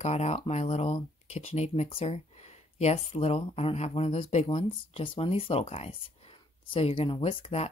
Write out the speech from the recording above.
got out my little KitchenAid mixer. Yes, little. I don't have one of those big ones, just one of these little guys. So you're going to whisk that.